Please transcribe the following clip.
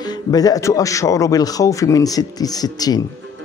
بدأت أشعر بالخوف من 60.